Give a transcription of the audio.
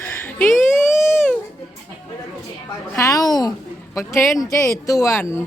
อิ๊ว เฮา บักเทน เจ้ตวน